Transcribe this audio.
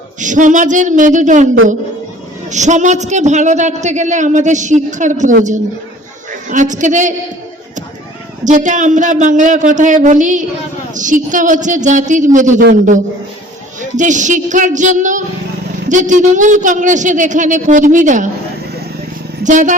সমাজের মেরুদণ্ড, সমাজকে ভালো রাখতে গেলে আমাদের শিক্ষার প্রয়োজন। আজকের যেটা আমরা বাংলা কথায় বলি, শিক্ষা হচ্ছে জাতির মেরুদণ্ড। যে শিক্ষার জন্য যে তৃণমূল কংগ্রেসের এখানে কর্মীরা যারা।